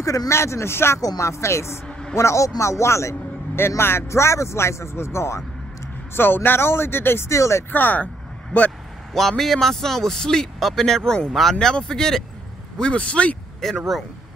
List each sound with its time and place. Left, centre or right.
0.0 s speech: left
0.3 s a man's voice: left
1.9 s a sound: centre
2.1 s a man's voice: left
6.1 s speech: left
7.2 s speech: left
7.7 s speech: left
9.4 s speech: centre; by 13.4 s left
13.6 s speech: centre